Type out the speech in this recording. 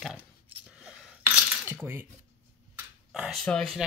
Got it. Stick weight. So I should.